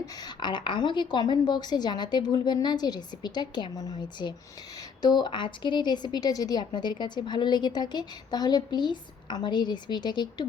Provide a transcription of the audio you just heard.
আর আমাকে কমেন্ট বক্সে জানাতে ভুলবেন না যে রেসিপিটা কেমন হয়েছে। তো আজকের এই রেসিপিটা যদি আপনাদের কাছে ভালো লেগে থাকে তাহলে প্লিজ আমার এই রেসিপিটাকে একটু